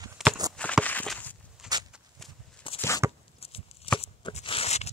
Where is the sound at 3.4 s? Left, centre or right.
Left.